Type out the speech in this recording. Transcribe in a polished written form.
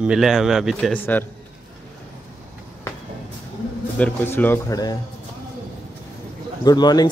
मिले हमें अभी तेज सर। उधर कुछ लोग खड़े हैं। Good morning.